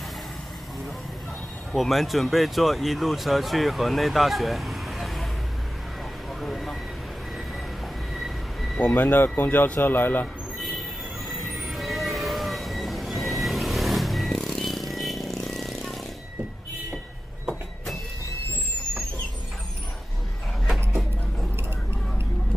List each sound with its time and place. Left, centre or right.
1.7 s speech: centre
6.4 s a sound: centre
8.1 s train: centre
8.9 s speech: left
11.2 s vehicle: centre